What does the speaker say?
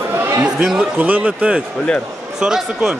Ну, він коли летить, Валер? 40 секунд.